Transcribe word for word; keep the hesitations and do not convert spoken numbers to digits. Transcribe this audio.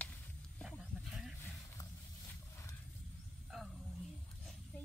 ដាក់ដាក់មកខាងអូ។